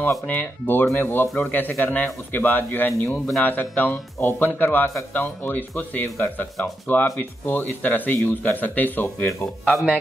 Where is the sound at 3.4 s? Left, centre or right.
Left.